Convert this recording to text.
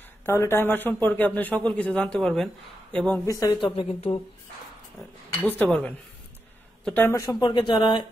তাহলে টাইমার সম্পর্কে আপনি সকল কিছু জানতে পারবেন এবং বিস্তারিত আপনি কিন্তু বুঝতে পারবেন। তো টাইমার সম্পর্কে যারা